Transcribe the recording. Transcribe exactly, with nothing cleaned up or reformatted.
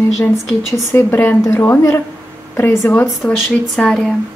Женские часы бренда Romer, производство Швейцария.